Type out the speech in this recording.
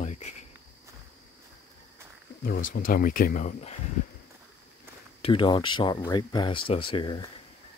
Like, there was one time we came out, two dogs shot right past us here.